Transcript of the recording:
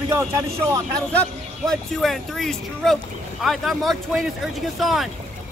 We go, time to show off. Paddles up. 1, 2, and 3, stroke. All right, now Mark Twain is urging us on.